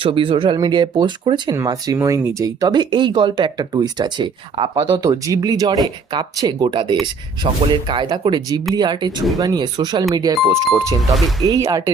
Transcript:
ছবি সোশ্যাল মিডিয়ায় পোস্ট করেছেন মা শ্রীময়ী নিজেই। তবে এই গল্পে একটা টুইস্ট আছে। আপাতত জিবলি জ্বরে কাঁপছে গোটা দেশ। সকলের কায়দা করে জিবলি আর্টের ছবি বানিয়ে সোশ্যাল মিডিয়ায় পোস্ট করছেন। তবে এই আর্টের